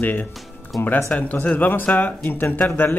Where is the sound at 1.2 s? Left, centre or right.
Left.